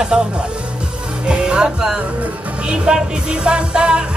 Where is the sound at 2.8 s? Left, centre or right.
Right.